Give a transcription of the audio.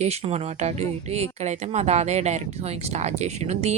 చేసినాం అనమాట అటు ఇటు. ఇక్కడైతే మా దాదయ్య direct sowing start చేసిండు.